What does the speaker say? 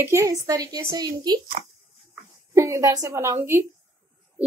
देखिए इस तरीके से इनकी इधर से बनाऊंगी।